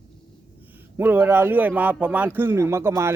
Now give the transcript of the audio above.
เมื่อเวลาเลื่อยมาประมาณครึ่งหนึ่งมันก็มา